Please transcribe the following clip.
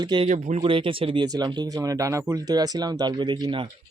কালকে একে ভুল করে একে ছেড়ে দিয়েছিলাম, ঠিক আছে, মানে ডানা খুলতে গেছিলাম, তারপরে দেখি না।